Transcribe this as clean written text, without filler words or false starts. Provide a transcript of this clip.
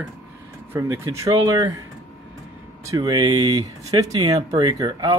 From the controller to a 50 amp breaker out.